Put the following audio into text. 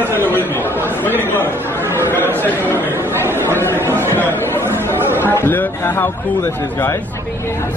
Look at how cool this is, guys.